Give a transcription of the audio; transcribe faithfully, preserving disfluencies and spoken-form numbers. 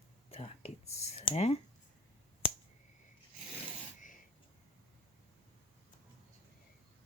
Так, і це.